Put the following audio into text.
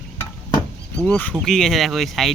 পুরো শুকিয়ে গেছে দেখো এই সাইড।